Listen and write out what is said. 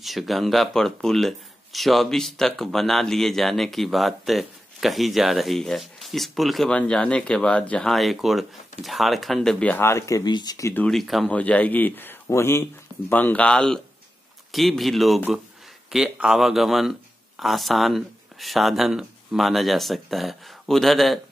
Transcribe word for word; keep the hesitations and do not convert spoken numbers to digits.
गंगा पर पुल चौबीस तक बना लिए जाने की बात कही जा रही है। इस पुल के बन जाने के बाद जहां एक ओर झारखंड बिहार के बीच की दूरी कम हो जाएगी, वहीं बंगाल की भी लोग के आवागमन आसान साधन माना जा सकता है। उधर।